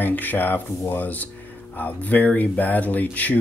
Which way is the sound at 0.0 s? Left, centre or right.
Left.